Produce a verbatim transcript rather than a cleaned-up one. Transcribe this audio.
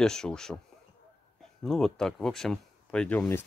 Шушу. Ну вот так, в общем, пойдем вместе.